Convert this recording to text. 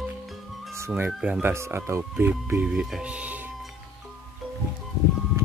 Sungai Brantas atau BBWS.